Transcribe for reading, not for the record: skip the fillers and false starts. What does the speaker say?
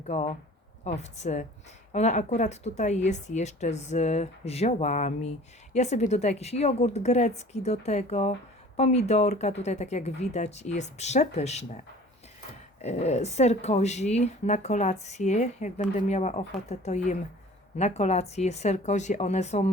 Owcy. Ona akurat tutaj jest jeszcze z ziołami. Ja sobie dodaję jakiś jogurt grecki do tego, pomidorka tutaj tak jak widać i jest przepyszne. Ser kozi na kolację, jak będę miała ochotę, to jem na kolację. Ser kozi, one są